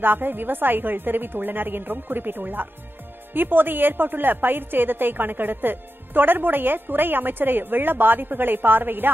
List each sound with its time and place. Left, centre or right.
0.0 s a woman's voice: right